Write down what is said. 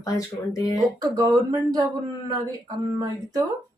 సంపాదించుకుంటే ఒక్క government job ఉన్నది అన్న ఇదితో.